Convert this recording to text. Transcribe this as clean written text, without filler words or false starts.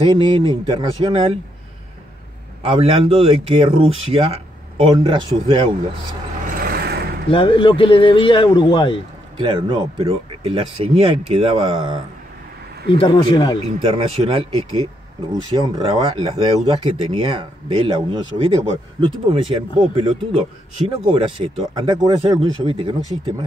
CNN Internacional hablando de que Rusia honra sus deudas. Lo que le debía a Uruguay. Claro, no, pero la señal que daba internacional es que Rusia honraba las deudas que tenía de la Unión Soviética. Bueno, los tipos me decían, vos pelotudo, si no cobras esto, andá a cobrar a la Unión Soviética, no existe más.